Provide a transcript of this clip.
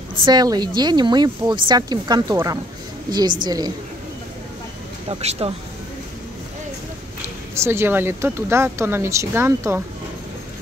Целый день мы по всяким конторам ездили. Так что все делали то туда, то на Мичиган, то.